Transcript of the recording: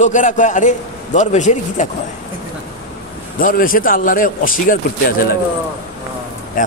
লোকেরা কয়, আরে দরবেশের কিতা কয়, দরবেশে তো আল্লাহরে অস্বীকার করতে আসে লাগে।